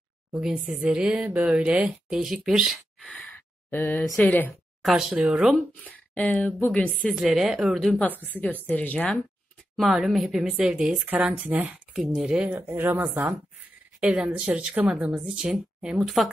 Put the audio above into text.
Bugün sizleri böyle değişik bir şeyle karşılıyorum. Bugün sizlere ördüğüm paspası göstereceğim. Malum hepimiz evdeyiz. Karantina günleri, Ramazan. Evden dışarı çıkamadığımız için mutfak.